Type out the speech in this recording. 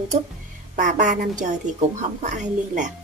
YouTube và 3 năm trời thì cũng không có ai liên lạc.